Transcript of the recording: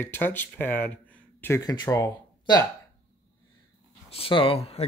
Touchpad to control that. So I